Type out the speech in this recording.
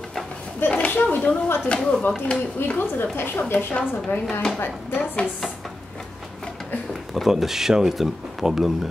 The shell, we don't know what to do about it. We go to the pet shop, their shells are very nice, but theirs is... I thought the shell is the problem.